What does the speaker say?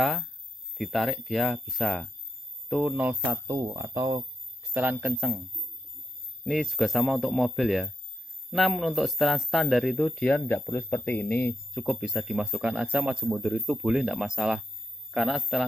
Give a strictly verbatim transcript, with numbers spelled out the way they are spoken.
Ditarik dia bisa. Itu nol satu atau setelan kenceng. Ini juga sama untuk mobil ya. Namun untuk setelan standar itu dia tidak perlu seperti ini, cukup bisa dimasukkan aja, maju mundur itu boleh, tidak masalah. Karena setelan